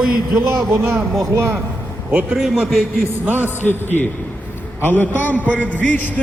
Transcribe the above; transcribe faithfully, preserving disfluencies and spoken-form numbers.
Діла вона могла отримати якісь наслідки, але там перед вічним.